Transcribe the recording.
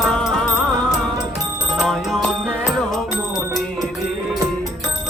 নয়নের মনি রে।